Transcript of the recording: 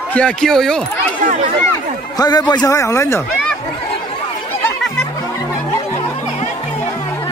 के हो यो? खै खै पैसा खै हामीलाई नि त।